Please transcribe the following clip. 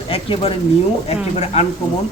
একেবারে নিউ, একেবারে আনকমন।